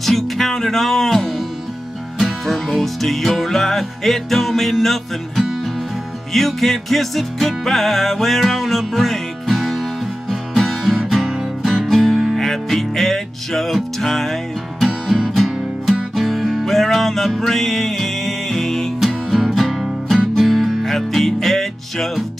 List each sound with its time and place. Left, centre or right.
0.0 s music: centre
12.4 s music: centre
15.0 s music: centre
18.9 s music: centre